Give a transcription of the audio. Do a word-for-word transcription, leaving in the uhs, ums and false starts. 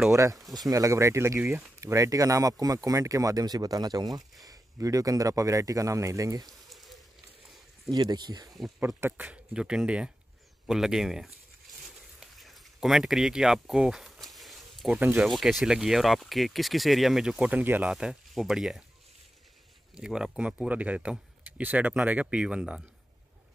और है उसमें अलग वैरायटी लगी हुई है। वैरायटी का नाम आपको मैं कमेंट के माध्यम से बताना चाहूँगा, वीडियो के अंदर आप वैरायटी का नाम नहीं लेंगे। ये देखिए ऊपर तक जो टिंडे हैं वो लगे हुए हैं। कमेंट करिए कि आपको कॉटन जो है वो कैसी लगी है और आपके किस किस एरिया में जो कॉटन की हालात है वो बढ़िया है। एक बार आपको मैं पूरा दिखा देता हूँ। इस साइड अपना रहेगा पी वन धान।